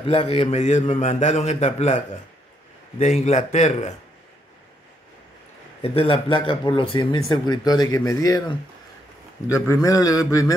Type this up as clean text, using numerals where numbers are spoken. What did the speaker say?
Placa que me dieron, me mandaron esta placa de Inglaterra. Esta es la placa por los 100.000 suscriptores que me dieron. Yo primero le doy primero.